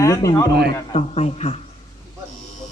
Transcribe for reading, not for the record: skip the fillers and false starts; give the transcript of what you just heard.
ลูกบอลเป็นลำดับต่อไปค่ะ